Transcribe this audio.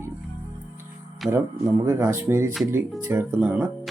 അന്നേരം നമുക്ക് കാശ്മീരി ചില്ലി ചേർക്കുന്നതാണ്.